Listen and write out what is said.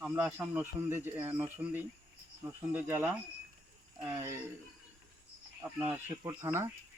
আমরা আসাম নরসিংদী জেলা, আপনার শিবপুর থানা।